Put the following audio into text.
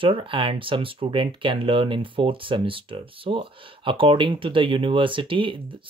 and some student can learn in fourth semester. So according to the university,